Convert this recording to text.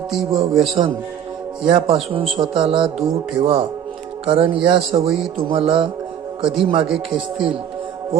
व व्यसन यापासून स्वतःला दूर ठेवा, कारण या सवयी तुम्हाला कधी मागे खेचतील व.